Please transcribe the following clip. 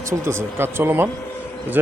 চলতেছে, কাজ চলমান।